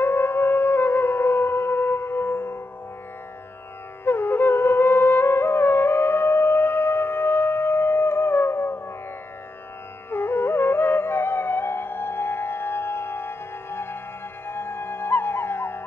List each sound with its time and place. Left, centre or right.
0.0 s music: left
4.0 s music: left
10.1 s music: left